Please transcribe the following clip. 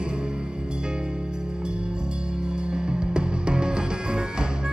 (no speech)